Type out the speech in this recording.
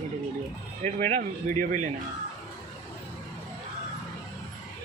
एक minute, video भी लेना है।